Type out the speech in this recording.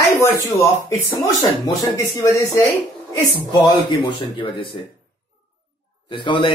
By virtue of its motion. Motion किसकी वजह से आई? इस बॉल की मोशन की वजह से। तो इसका मतलब।